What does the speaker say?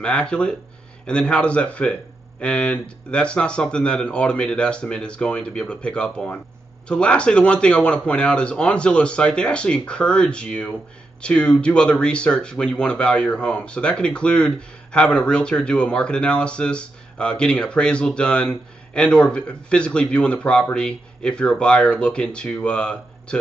Immaculate, and then how does that fit? And that's not something that an automated estimate is going to be able to pick up on. So lastly, the one thing I want to point out is on Zillow's site, they actually encourage you to do other research when you want to value your home. So that can include having a realtor do a market analysis, getting an appraisal done, and or physically viewing the property if you're a buyer looking to